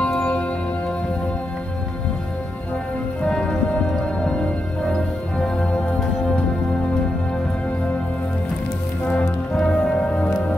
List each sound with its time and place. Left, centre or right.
0.0 s music: left
3.3 s music: centre
5.4 s music: left
9.1 s music: centre